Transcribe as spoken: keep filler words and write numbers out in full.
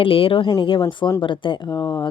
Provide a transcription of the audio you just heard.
ಇಲ್ಲಿ ರೋಹಿಣಿಗೆ ಒಂದು ಫೋನ್ ಬರುತ್ತೆ. ಆ,